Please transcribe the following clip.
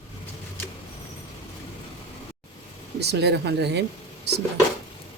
বিসমিল্লাহির রহমানির রহিম। বিসমিল্লাহ।